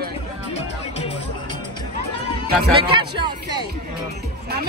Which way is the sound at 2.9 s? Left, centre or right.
Centre.